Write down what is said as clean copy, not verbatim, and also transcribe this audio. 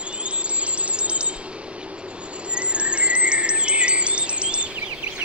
(no speech)